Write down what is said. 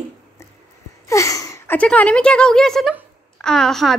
अच्छा खाने में क्या खाओगी वैसे तुम? हाँ।